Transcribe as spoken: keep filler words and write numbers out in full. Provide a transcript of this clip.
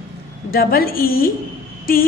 Double E T.